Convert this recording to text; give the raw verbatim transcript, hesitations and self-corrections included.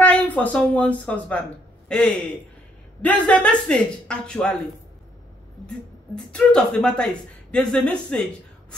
Crying for someone's husband. Hey, there's a message actually. The, the truth of the matter is there's a message.